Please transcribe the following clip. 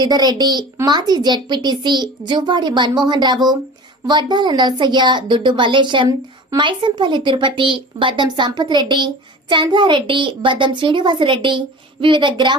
రెడ్డి, మాజీ జెడ్పీటీసీ జువ్వాడి మన్మోహన్ రావు, వడ్నాల నర్సయ్య, దుడ్డు మల్లేశం, మైసంపల్లి తిరుపతి, బద్దం సంపత్ రెడ్డి, చంద్రారెడ్డి, బద్దం శ్రీనివాసరెడ్డి, వివిధ గ్రామ